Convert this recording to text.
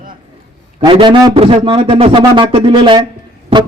कायद्यानं, प्रशासनानं त्यांना समान हक्क दिलेला आहे. फक्त.